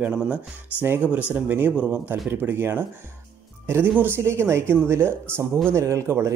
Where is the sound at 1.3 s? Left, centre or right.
Right.